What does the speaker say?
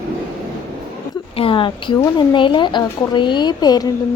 Q നിന്നതിൽ കുറേ പേരുണ്ടെന്ന്.